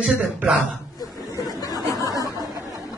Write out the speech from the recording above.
Templada.